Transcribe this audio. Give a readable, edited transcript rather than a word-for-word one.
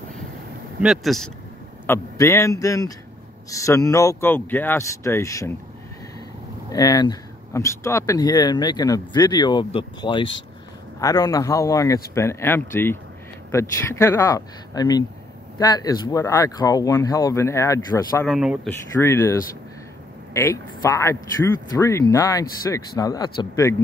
I'm at this abandoned Sunoco gas station, and I'm stopping here and making a video of the place. I don't know how long it's been empty, but check it out. I mean, that is what I call one hell of an address. I don't know what the street is. 852396. Now that's a big